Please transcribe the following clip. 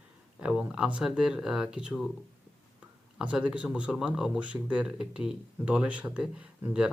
এবং আনসারদের কিছু মুসলমান ও মুশরিকদের একটি দলের সাথে যারা।